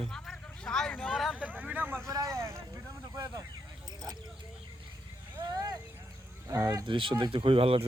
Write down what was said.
আর দৃশ্য দেখতে খুবই ভালো লাগছে।